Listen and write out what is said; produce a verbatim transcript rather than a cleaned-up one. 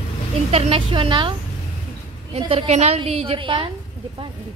Internasional yang terkenal di Jepang, Jepang.